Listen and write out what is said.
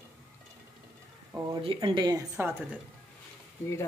और ये अंडे हैं 7 अदद ये।